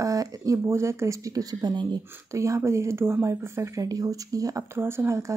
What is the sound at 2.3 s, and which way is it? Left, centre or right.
Speech, right.